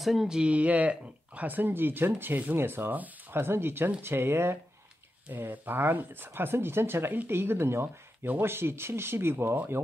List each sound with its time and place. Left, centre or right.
0.0 s speech: centre
0.4 s speech: right
3.3 s speech: right
5.3 s speech: right